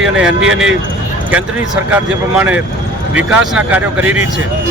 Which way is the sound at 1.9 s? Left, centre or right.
Centre.